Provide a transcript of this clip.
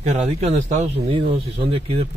Que radican en Estados Unidos y son de aquí de